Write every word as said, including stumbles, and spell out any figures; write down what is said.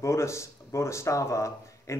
Bodhisattva and